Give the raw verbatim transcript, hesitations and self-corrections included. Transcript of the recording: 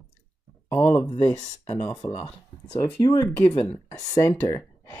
all of this an awful lot. So if you were given a center